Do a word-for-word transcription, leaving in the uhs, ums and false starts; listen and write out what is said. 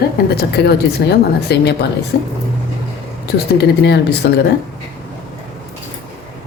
ఎంత చక్కగా వచ్చేసినాయో మన సేమియా పాలైస్. చూస్తుంటేనే తినేయాలనిపిస్తుంది కదా.